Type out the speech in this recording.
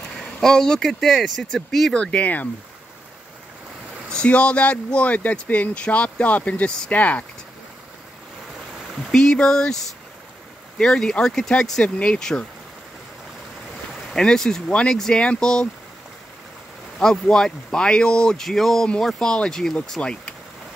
Oh, look at this. It's a beaver dam. See all that wood that's been chopped up and just stacked. Beavers, they're the architects of nature. And this is one example of what biogeomorphology looks like.